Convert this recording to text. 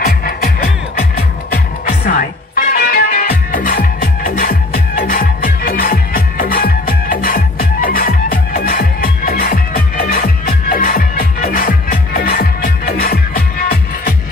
Sai.